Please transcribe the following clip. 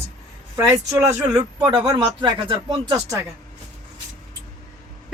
Price চলে আসবে লুটপাট অফার মাত্র 1050 টাকা।